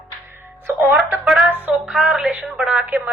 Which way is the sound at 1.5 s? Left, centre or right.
Right.